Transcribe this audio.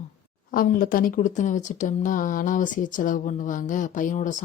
அவங்கள தனி கொடுத்துன்னு வச்சுட்டோம்னா அனாவசிய செலவு பண்ணுவாங்க. பையனோட.